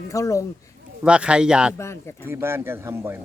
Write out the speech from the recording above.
เขาลง ว่าใครอยาก ที่บ้านจะทำ ที่บ้านจะทำบ่อย